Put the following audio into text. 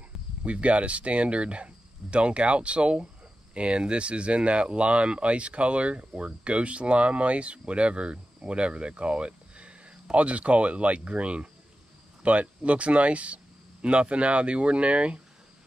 We've got a standard Dunk outsole, and this is in that lime ice color or ghost lime ice, whatever they call it. I'll just call it light green. But looks nice, nothing out of the ordinary.